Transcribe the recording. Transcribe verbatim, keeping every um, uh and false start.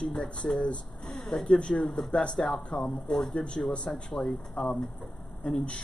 Mix is that gives you the best outcome or gives you essentially um, an insurance.